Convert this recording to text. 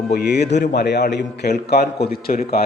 ഏതൊരു മലയാളിയും കേൾക്കാൻ കൊതിച്ചൊരു.